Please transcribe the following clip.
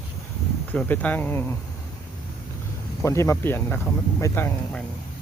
คือไปตั้ง คนที่มาเปลี่ยนแล้วเขาไม่ตั้งมัน